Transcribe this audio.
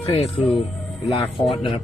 เข้คือลาคอสนะครับ